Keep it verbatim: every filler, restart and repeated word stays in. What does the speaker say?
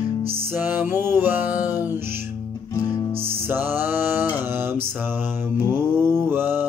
Sam uvaž, sam, sam uvaž.